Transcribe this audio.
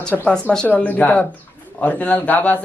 আচ্ছা, 5 মাসের অলরেডি গাব। অরিজিনাল গাব আছে।